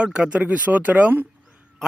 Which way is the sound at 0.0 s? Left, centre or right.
Right.